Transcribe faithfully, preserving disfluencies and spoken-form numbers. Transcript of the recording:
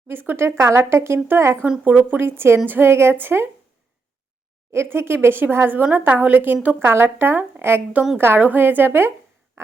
বিস্কুটের কালারটা কিন্তু এখন পুরোপুরি চেঞ্জ হয়ে গেছে। এর থেকে বেশি ভাজবো না, তাহলে কিন্তু কালারটা একদম গাঢ় হয়ে যাবে।